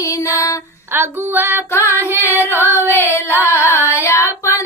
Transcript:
ना। अगुआ काहे रोवेला आपन।